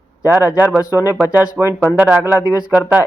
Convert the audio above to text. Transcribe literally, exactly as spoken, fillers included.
ચાર હજાર બસો ને પચાસ પોઈન્ટ પંદર, આગલા દિવસ કરતાં.